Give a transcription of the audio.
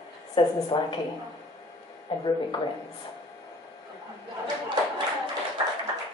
Says Miss Lackey, and Ruby grins.